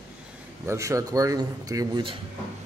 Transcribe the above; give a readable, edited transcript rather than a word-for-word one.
Большой аквариум требует.